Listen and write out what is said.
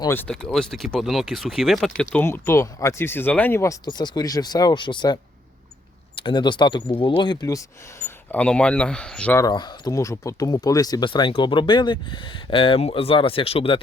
Ось такі поодинокі сухі випадки. А ці всі зелені у вас, то це скоріше всього, що це недостаток був вологи плюс аномальна жара. Тому по листі бистренько обробили. Зараз, якщо будете